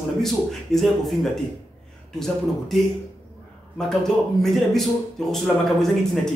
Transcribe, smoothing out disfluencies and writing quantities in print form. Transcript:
Na biso eza ya kofinga te, toza mpona koteya makambo. Média na biso tokosola makambo ezangi ntina te.